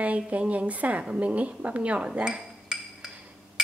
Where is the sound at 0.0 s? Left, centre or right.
Right.